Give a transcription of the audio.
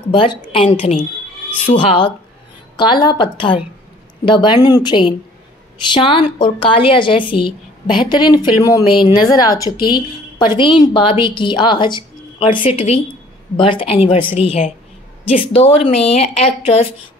Akbar Anthony, Suhaag, Kaala Patthar, the burning train, Shaan और कालिया जैसी बेहतरीन फिल्मों में नजर आ चुकी परवीन बाबी की आज 68वीं बर्थ एनिवर्सरी है। जिस दौर में एक्ट्रेस।